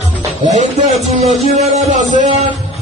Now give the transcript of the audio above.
Ẹ̀yin tẹ́ ẹ ti lọ jí wọ́n lábàá sí wá.